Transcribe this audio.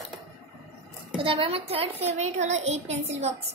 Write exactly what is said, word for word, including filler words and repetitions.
তো তারপর আমার থার্ড ফেভারিট হলো এই পেন্সিল বক্স।